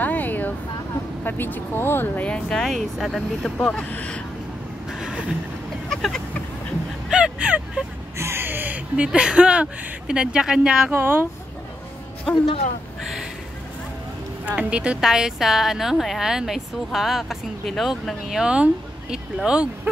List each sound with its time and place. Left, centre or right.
0.0 s a sound: left
1.2 s speech: left
2.2 s speech: centre
3.5 s speech: centre
5.9 s a sound: centre
7.1 s vehicle: centre
8.2 s speech: right; by 10.9 s centre
10.9 s speech: right
12.3 s speech: centre
14.4 s speech: centre